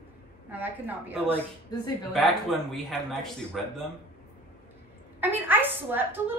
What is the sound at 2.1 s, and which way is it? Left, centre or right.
Speech, centre.